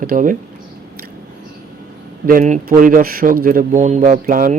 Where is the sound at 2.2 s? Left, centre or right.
Right.